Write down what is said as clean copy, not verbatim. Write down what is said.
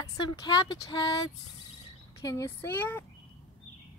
Some cabbage heads. Can you see it?